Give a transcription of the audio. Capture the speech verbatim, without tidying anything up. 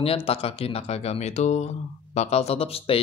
Takaki Nakagami itu bakal tetap stay.